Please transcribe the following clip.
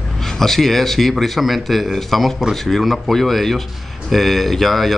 Así es, sí, precisamente estamos por recibir un apoyo de ellos. Ya.